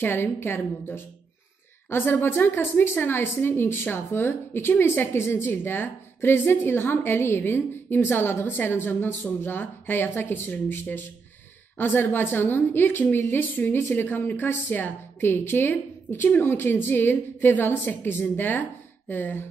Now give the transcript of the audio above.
Kərim Kərimovdur. Azərbaycan kosmik sənayesinin inkişafı 2008-ci ildə Prezident İlham Əliyevin imzaladığı sərəncamdan sonra həyata keçirilmişdir. Azərbaycanın ilk milli süni telekommunikasiya peyki 2012-ci il fevralın 8-də.